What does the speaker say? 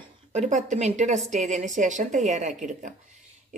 ഒരു 10 minute rest ചെയ്തതിന് ശേഷം തയ്യാറാക്കിയെടുക്കാം.